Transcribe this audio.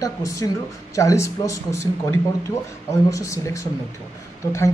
କୋଶ୍ଚିନ୍ରୁ 40+ question କରିପାରୁଥିବ ଆଉ ଏ ବର୍ଷ selection ନେଉଥିବ। ତ thank.